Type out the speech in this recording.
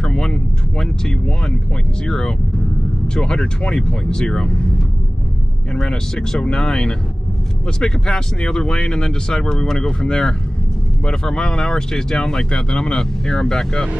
From 121.0 to 120.0 and ran a 6:09. Let's make a pass in the other lane and then decide where we want to go from there. But if our mile an hour stays down like that, then I'm going to air them back up.